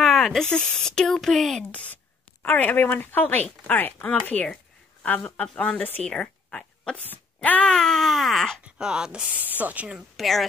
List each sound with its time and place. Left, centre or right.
0.0 s a sound: centre
0.5 s speech: centre
1.0 s baby cry: centre
2.4 s a woman's voice: left; by 7.0 s centre
7.4 s speech: left
7.7 s baby cry: centre
8.7 s ratchet: centre
9.6 s speech: right
10.1 s a woman's voice: centre